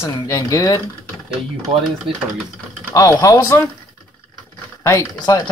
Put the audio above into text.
And good. Tell you what is the truth. Oh, wholesome? Hey,